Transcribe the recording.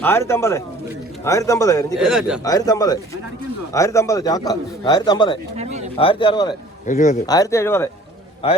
1050, 1050, 1050, 1050 ചാക്ക, 1050, 1060, 70, 1070.